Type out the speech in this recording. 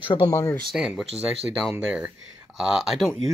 Triple monitor stand, which is actually down there. I don't use